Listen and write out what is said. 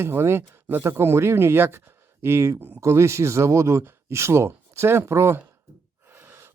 Вони на такому рівні, як і колись із заводу йшло. Це про.